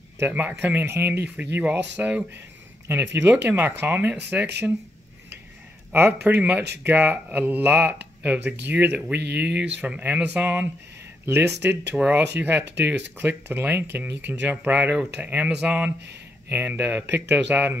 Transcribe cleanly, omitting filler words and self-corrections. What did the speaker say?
that might come in handy for you also. And if you look in my comment section, I've pretty much got a lot of the gear that we use from Amazon listed to where all you have to do is click the link and you can jump right over to Amazon and pick those items.